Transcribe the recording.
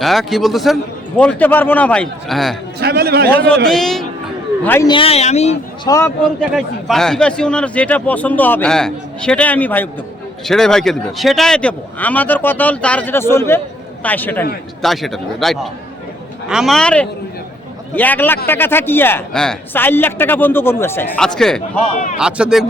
হ্যাঁ, কি বলতেছেন? বলতে পারবো না ভাই। হ্যাঁ। ও যদি ভাই নেয়, আমি সব গরু দেখাইছি, বাসি বাসি ওনার যেটা পছন্দ হবে সেটাই আমি ভাই দেবো। সেটাই ভাইকে দিবেন। সেটাই দেবো। আমাদের কথা হল যার যেটা চলবে তাই সেটা নিবে। তাই সেটা নেবে, রাইট। আমার 1 লাখ টাকা থাকিয়া 4 লাখ টাকা বন্ধ গরু আছে আজকে। হ্যাঁ। আচ্ছা, দেখবো।